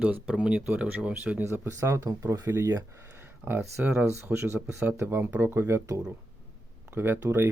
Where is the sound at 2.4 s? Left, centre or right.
Right.